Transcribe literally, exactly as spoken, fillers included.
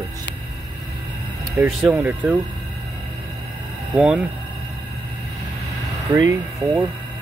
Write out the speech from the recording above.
There's cylinder two, one, three, four.